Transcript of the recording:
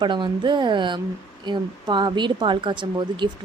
படம் வந்து வீடு பால் காய்ச்சும் போது கிஃப்ட்.